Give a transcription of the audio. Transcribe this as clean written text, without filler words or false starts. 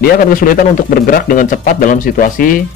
Dia akan kesulitan untuk bergerak dengan cepat dalam situasi